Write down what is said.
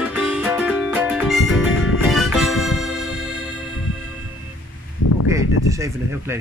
Oké, dit is even een heel klein